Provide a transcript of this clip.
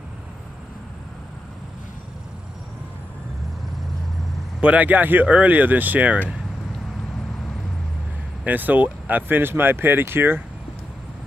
But I got here earlier than Sharon. And so I finished my pedicure.